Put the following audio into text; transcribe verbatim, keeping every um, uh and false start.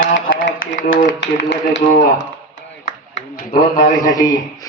खराब चेंडू चेंडू जातोय तो दोन धावेसाठी.